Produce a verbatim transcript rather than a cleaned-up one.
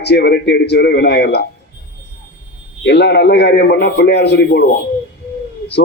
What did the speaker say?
விரட்டி அடிச்சவரே விநாயகர் தான். எல்லா நல்ல காரியம் பண்ணா பிள்ளையார் சொல்லி போடுவோம்.